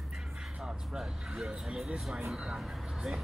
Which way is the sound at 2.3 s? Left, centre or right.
Centre.